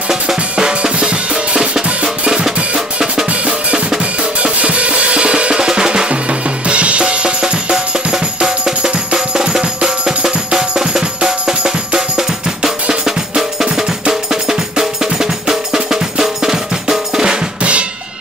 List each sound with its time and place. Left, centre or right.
0.6 s drum kit: right
0.9 s drum: right
4.0 s drum kit: right
5.7 s drum: right
6.0 s drum kit: right
7.7 s music: right
13.4 s music: centre
15.1 s percussion: centre
17.6 s drum kit: right